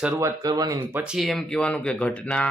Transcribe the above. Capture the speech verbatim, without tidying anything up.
શરૂઆત કરવાની, પછી એમ કહેવાનું કે ઘટના.